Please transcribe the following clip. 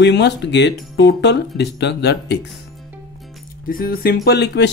We must get total distance, that x. This is a simple equation.